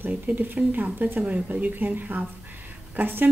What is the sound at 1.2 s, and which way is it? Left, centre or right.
A woman's voice, right.